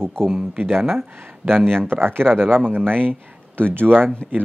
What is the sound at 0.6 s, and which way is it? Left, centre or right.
Speech, centre.